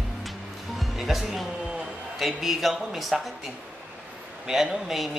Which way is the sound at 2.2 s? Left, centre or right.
Centre.